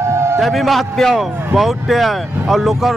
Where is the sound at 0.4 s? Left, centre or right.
Centre.